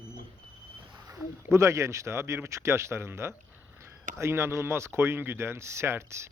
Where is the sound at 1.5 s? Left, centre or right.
Right.